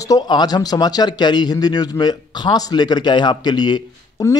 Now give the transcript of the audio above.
दोस्तों, आज हम समाचार क्यारी हिंदी न्यूज में खास लेकर के आए हैं आपके लिए।